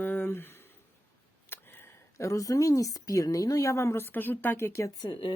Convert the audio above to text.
Розумінні спірний. Ну, я вам розкажу так, як я це.